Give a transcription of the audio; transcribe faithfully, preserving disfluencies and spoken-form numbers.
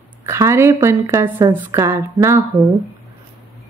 खारेपन का संस्कार ना हो।